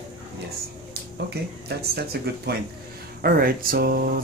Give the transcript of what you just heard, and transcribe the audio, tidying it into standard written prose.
Yes. Okay, that's a good point. All right, so.